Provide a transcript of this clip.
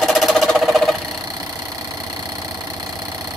(no speech)